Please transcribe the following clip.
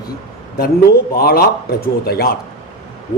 தன்னோ பாலா பிரச்சோதயாத்.